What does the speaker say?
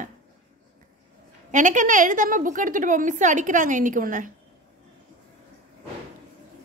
எனக்கு என்ன எழுதாம புக் எடுத்துட்டு போ, மிஸ் அடிக்கிறாங்க இன்னைக்கு உன்னை.